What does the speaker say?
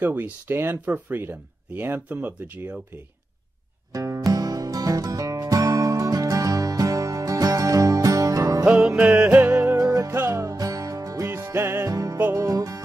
We Stand for Freedom, the anthem of the GOP. America, we stand for